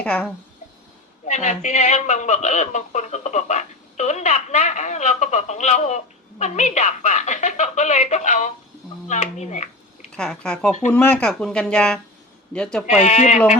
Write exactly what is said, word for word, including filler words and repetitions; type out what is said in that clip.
ค่ะ นั่นน่ะสิฮะบางบอกเออบางคนเขาก็บอกว่าศูนย์ดับนะอ่ะเราก็บอกของเรา มันไม่ดับอ่ะ เราก็เลยต้องเอาของเรานี่แหละ ค่ะค่ะขอบคุณมากค่ะ คุณกัญญา เดี๋ยวจะปล่อยคลิปลง